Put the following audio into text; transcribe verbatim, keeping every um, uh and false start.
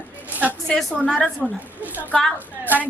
Success होणारच होणार. का? कारण.